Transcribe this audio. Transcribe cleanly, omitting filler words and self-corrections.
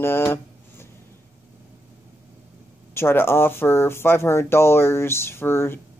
Try to offer $500 for